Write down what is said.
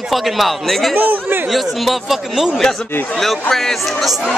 Fucking mouth, nigga. Movement. You're some motherfucking movement. Lil Craze, listen.